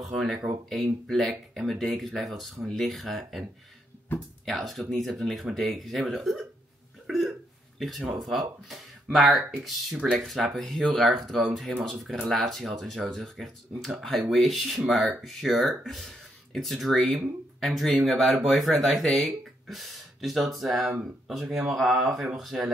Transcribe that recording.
Gewoon lekker op één plek. En mijn dekens blijven altijd gewoon liggen. En ja, als ik dat niet heb, dan liggen mijn dekens helemaal zo. Liggen ze helemaal overal. Maar ik super lekker geslapen. Heel raar gedroomd. Helemaal alsof ik een relatie had en zo. Toen dacht ik echt, I wish. Maar sure. It's a dream. I'm dreaming about a boyfriend, I think. Dus dat was ook helemaal gaaf. Helemaal gezellig.